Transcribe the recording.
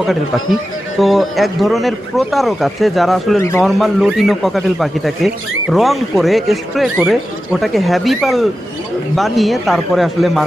Cockatiel পাখি। তো এক ধরনের প্রতারক আছে যারা আসলে normal lutino cockatiel পাখিটাকে রং করে স্প্রে করে ওটাকে হ্যাভি পাল বানিয়ে তারপরে আসলে।